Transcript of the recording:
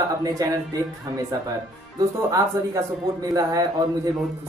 अपने channel take हमेशा पर। दोस्तों, आप सभी का सपोर्ट मिल रहा है और मुझे बहुत खुशी।